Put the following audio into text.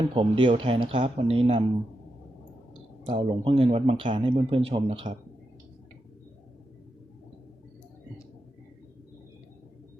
ผมเดียวไทยนะครับ วันนี้นำ เต่าหลวงพ่อเงินวัดบางคลานให้เพื่อนๆชมนะครับ